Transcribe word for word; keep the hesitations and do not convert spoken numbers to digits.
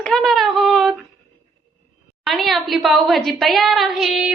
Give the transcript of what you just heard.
खाणार आहोत. आणि आपली पावभाजी तयार आहे.